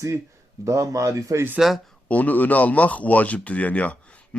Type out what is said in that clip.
Daha marife ise onu öne almak vaciptir yani ya.